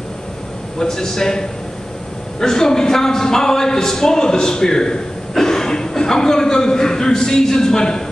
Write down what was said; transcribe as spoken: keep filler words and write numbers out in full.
What's this say? There's gonna be times that my life is full of the Spirit. I'm gonna go through seasons when